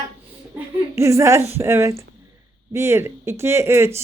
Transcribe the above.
Güzel, evet. 1, 2, 3.